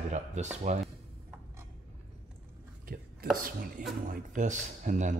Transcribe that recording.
It up this way. Get this one in like this, and then